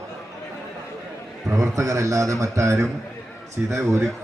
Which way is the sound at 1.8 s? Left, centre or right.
Right.